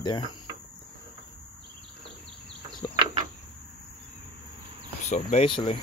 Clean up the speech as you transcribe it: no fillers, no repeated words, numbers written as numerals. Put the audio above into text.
There. So basically,